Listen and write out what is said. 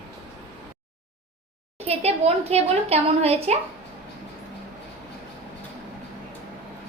খেতে বোন খেয়ে বলো কেমন হয়েছে।